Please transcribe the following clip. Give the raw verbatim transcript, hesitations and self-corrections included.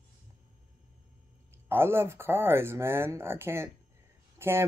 I love cars, man. I can't, can't.